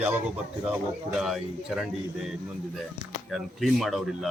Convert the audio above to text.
ಯಾವಾಗ ಬರ್ತೀರಾ ಹೋಗ್ತೀರಾ, ಈ ಚರಂಡಿ ಇದೆ, ಇನ್ನೊಂದಿದೆ, ಯಾರನ್ನು ಕ್ಲೀನ್ ಮಾಡೋರಿಲ್ಲ.